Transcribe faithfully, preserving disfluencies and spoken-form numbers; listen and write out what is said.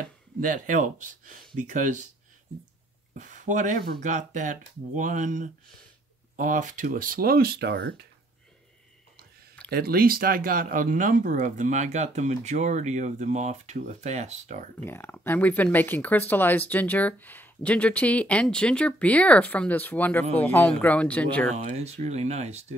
That helps because whatever got that one off to a slow start, at least I got a number of them. I got the majority of them off to a fast start. Yeah, and we've been making crystallized ginger, ginger tea, and ginger beer from this wonderful Oh, yeah. homegrown ginger. Wow, it's really nice, too.